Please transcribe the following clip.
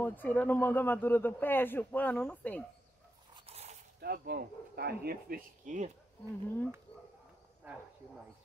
Tirando manga madura do pé, chupando, não sei. Tá bom, tá fresquinha. Uhum. Ah, achei mais.